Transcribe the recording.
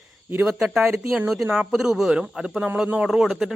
28,840 രൂപ വരും. അതിപ്പോൾ നമ്മളൊന്ന് ഓർഡർ കൊടുത്തിട്ടുണ്ട്.